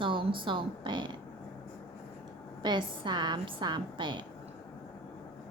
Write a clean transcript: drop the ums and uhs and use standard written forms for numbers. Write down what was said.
228 8338